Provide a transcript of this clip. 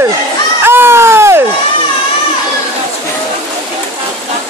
Hey!